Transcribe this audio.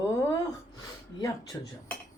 Oh, yap çocuğum.